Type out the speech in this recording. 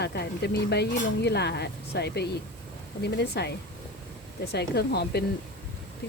ไก่มันจะมีใบยี่ลงยี่หร่าใส่ไปอีกวันนี้ไม่ได้ใส่ แต่ใส่เครื่องหอมเป็นพริก